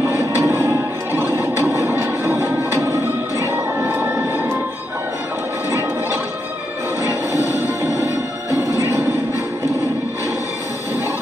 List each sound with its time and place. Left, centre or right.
0.0 s music: right
3.9 s music: right
8.7 s music: right